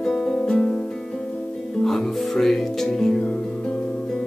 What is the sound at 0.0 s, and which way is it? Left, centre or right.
Music, centre.